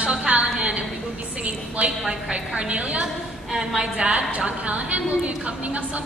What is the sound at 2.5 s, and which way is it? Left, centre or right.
A woman's voice, right.